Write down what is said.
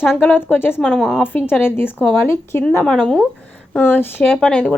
చంకలోతుకు వచ్చేసి మనం half inch అనేది తీసుకోవాలి. కింద మనము షేప్ అనేది కూడా.